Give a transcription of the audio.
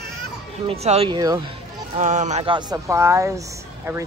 Let me tell you, I got supplies, everything.